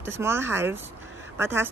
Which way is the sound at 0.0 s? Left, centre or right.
Centre.